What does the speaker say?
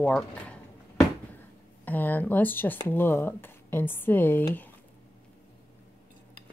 Work. And let's just look and see.